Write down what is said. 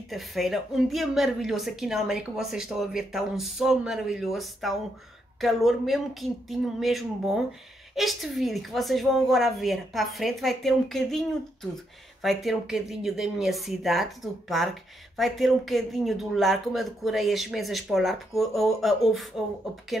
Quinta-feira, um dia maravilhoso aqui na Alemanha, como vocês estão a ver, está um sol maravilhoso, está um calor mesmo quentinho, mesmo bom. Este vídeo que vocês vão agora ver para a frente vai ter um bocadinho de tudo. Vai ter um bocadinho da minha cidade, do parque, vai ter um bocadinho do lar, como eu decorei as mesas para o lar, porque o pequeno